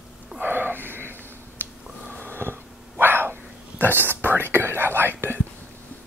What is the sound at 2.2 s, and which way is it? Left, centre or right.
Dog, right.